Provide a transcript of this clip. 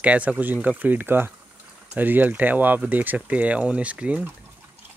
कैसा कुछ इनका फीड का रिजल्ट है वो आप देख सकते हैं ऑन स्क्रीन।